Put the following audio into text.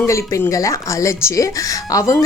பெண்களை அழைச்சி அவங்க.